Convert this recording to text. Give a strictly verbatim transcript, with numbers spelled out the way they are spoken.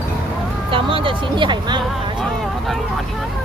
แซลมอนจะชิ้นใหญ่มากลูกค้าชอบ ขอถ่ายรูปพันหนึ่ง